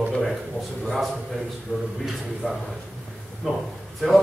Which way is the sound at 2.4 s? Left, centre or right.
Left.